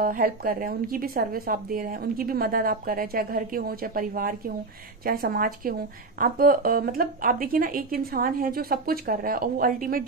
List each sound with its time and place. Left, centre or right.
0.0 s a woman's voice: right